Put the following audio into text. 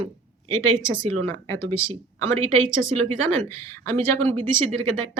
এটা ইচ্ছা ছিল না এত বেশি। আমার এটা ইচ্ছা ছিল কি জানেন? আমি যখন বিদেশিদেরকে দেখতাম।